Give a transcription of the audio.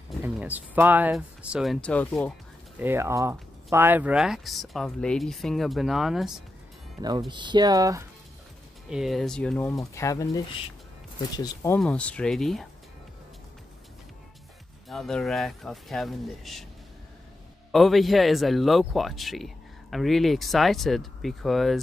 And here's 5. So in total, there are 5 racks of ladyfinger bananas. And over here is your normal Cavendish, which is almost ready. Another rack of Cavendish. Over here is a loquat tree. I'm really excited because